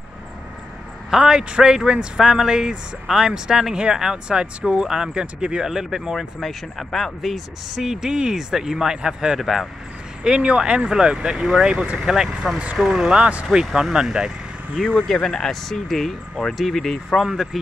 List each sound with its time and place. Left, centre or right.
1.1 s speech: centre
5.7 s speech: centre
9.4 s speech: centre
10.2 s speech: right
13.1 s speech: right
13.9 s speech: centre
15.2 s speech: centre
17.3 s speech: centre